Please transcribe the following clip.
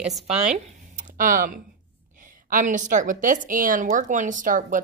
Is fine. I'm going to start with this, and we're going to start with